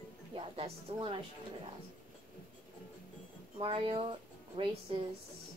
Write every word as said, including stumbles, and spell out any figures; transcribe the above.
Yeah, that's the one I should put it as. Mario Races.